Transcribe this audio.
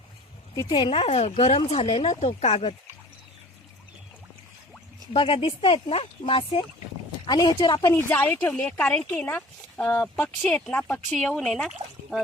तिथे ना गरम झालंय ना तो कागद. बघा, दिसत आहेत ना मासे. आणि ह्याच्यावर आपण ही जाळी ठेवली आहे, कारण की ना पक्षी आहेत ना, पक्षी येऊन आहे ना.